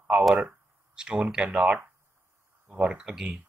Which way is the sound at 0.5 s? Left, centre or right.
Centre.